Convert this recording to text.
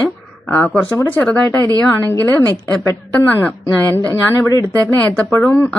കുറച്ചും കൂടി ചെറുതായിട്ട് അരിയുവാണെങ്കിൽ പെട്ടെന്ന് അങ്ങ് ഞാനിവിടെ എടുത്തേക്കുന്ന ഏത്തപ്പഴവും.